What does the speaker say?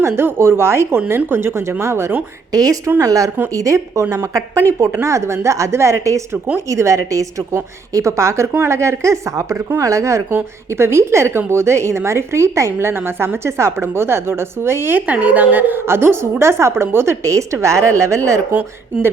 வந்து ஒரு வாய்க்கு ஒன்றுன்னு கொஞ்சம் கொஞ்சமாக வரும். டேஸ்ட்டும் நல்லாயிருக்கும். இதே நம்ம கட் பண்ணி போட்டோன்னா அது வந்து அது வேறு டேஸ்ட் இருக்கும், இது வேறு டேஸ்ட் இருக்கும். இப்போ பார்க்குறக்கும் அழகாக இருக்குது, சாப்பிட்றக்கும் அழகாக இருக்கும். இப்போ வீட்டில் இருக்கும்போது இந்த மாதிரி ஃப்ரீ டைமில் நம்ம சமைச்சு சாப்பிடும்போது அதோட சுவையே தனிதாங்க. அதுவும் சூடாக சாப்பிடும்போது டேஸ்ட் வேறு லெவலில் இருக்கும். இந்த.